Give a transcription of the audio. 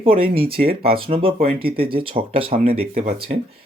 পরে নিচের 5 নম্বর পয়েন্টটিতে যে ছকটা সামনে দেখতে পাচ্ছেন,